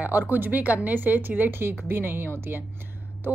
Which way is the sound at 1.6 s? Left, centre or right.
Right.